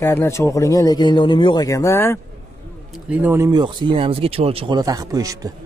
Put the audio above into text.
Karnar чехол qilingan, lekin linoleum yo'q ekan, ha? Linoleum yo'q. Сиденья mizga chiroyli чехол lar taqib qo'yishibdi.